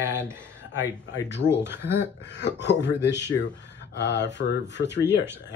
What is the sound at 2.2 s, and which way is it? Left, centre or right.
Speech, left.